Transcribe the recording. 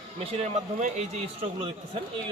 মেশিনের মাধ্যমে এই যে স্ট্রগুলো দেখতেছেন, এই